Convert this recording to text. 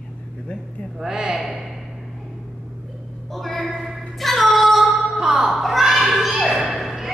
Really? Yeah. Good. Over. Tunnel. Call. Orion, here.